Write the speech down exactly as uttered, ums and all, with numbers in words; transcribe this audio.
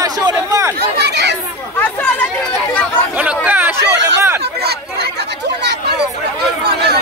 Show the man. On the can't show the man.